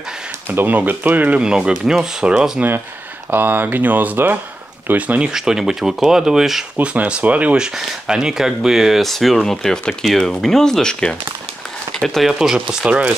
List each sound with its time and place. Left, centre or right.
0.5 s speech: right
1.4 s speech: centre
3.3 s speech: right
5.3 s speech: centre
6.8 s speech: centre
7.5 s speech: centre
12.2 s speech: centre